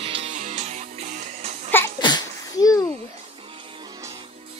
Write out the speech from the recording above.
You.